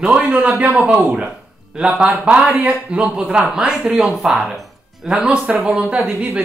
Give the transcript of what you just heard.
Noi non abbiamo paura. La barbarie non potrà mai trionfare. La nostra volontà di vivere.